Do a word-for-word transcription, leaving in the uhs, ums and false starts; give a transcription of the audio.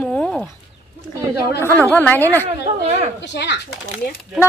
Mù. Nó không có máy đấy nè. Nó.